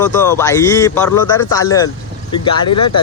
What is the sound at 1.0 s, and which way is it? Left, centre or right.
Speech, left.